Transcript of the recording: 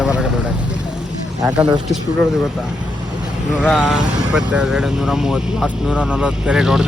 ಬರಕತ್ತ. ಯಾಕಂದ್ರೆ ಅಷ್ಟು ಸ್ಪೀಡ್ ಹೊಡೆದು ಗೊತ್ತಾ? 122, 130, ಲಾಸ್ಟ್ 142 ಹೊಡೆದು.